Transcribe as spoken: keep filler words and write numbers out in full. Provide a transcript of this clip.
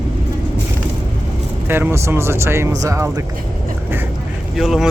Termosumuzu, çayımızı aldık. Yolumuz.